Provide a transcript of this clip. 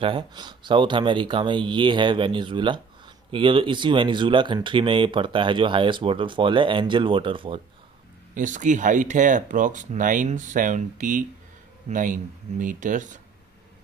है south America में, ये है वेनेजुएला, ठीक है। तो इसी वेनेजुएला कंट्री में ये पड़ता है जो हाईएस्ट वाटरफॉल है, एंजल वाटरफॉल। इसकी हाइट है अप्रॉक्स 979 मीटर्स।